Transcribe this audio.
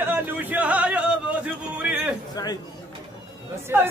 الوشايا بوث سعيد.